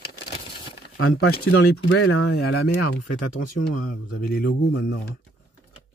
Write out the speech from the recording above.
À ne pas jeter dans les poubelles, hein, et à la mer, vous faites attention, hein, vous avez les logos maintenant. Hein.